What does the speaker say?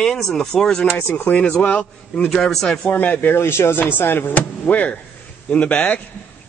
And the floors are nice and clean as well. Even the driver's side floor mat barely shows any sign of wear. In the back,